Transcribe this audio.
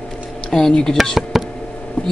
And you could just